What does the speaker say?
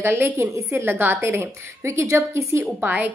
लेकिन इसे लगाते रहें, क्योंकि जब किसी उपाय